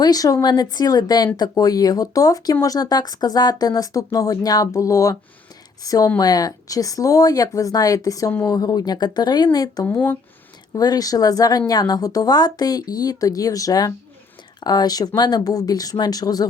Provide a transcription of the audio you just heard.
Вийшов в мене цілий день такої готовки, можна так сказати. Наступного дня було 7 число, як ви знаєте, 7 грудня Катерини, тому вирішила зарання наготувати і тоді вже, щоб в мене був більш-менш розгрузка.